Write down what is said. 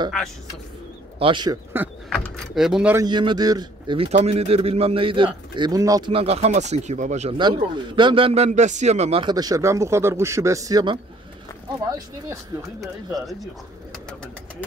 Aşı sıfır. Aşı. Bunların yemidir, vitaminidir, bilmem neyidir. Bunun altından kalkamazsın ki babacan. Ben besleyemem arkadaşlar. Ben bu kadar kuşu besleyemem. Ama işte besliyor, idare ediyor. Yapacak bir şey.